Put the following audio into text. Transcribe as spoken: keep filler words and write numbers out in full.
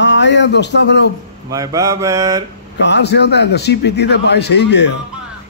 आए हैं दोस्तां फिर। My barber. घर से ते लस्सी पीती ते भाई सही गए।